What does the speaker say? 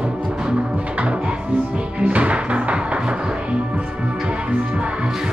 As the speakers.